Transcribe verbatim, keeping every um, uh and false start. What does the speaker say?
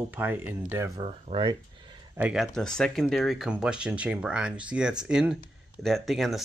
Pi Endeavor, right? I got the secondary combustion chamber on. You see that's in that thing on the